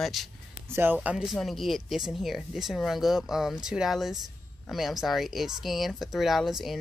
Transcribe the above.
Much. So I'm just going to get this in here. This in rung up, $2. I mean, I'm sorry, it's scanned for $3.